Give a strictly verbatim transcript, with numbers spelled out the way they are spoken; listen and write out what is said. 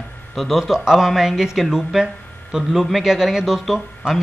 तो दोस्तों अब हम आएंगे इसके लूप में। तो लूप में क्या करेंगे दोस्तों, हम।